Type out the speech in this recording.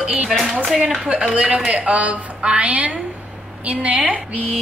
But I'm also going to put a little bit of iron in there. The